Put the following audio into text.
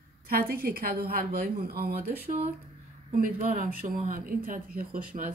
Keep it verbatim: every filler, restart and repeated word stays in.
ته‌دیگ کدو حلواییمون آماده شد. امیدوارم شما هم این ته‌دیگ خوشمزه.